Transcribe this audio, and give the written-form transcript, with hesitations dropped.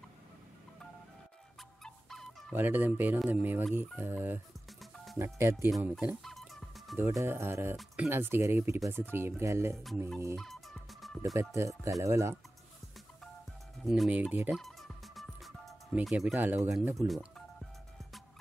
ඔයාලට දැන් පේනවා දැන් මේ වගේ නට්ටයක් තියෙනවා මෙතන. එතකොට අර ස්ටිකර් එකේ පිටිපස්සේ 3M කෑල්ල මේ උඩ පැත්ත ගලවලා මෙන්න මේ විදිහට මේක අපිට අලව ගන්න පුළුවන්.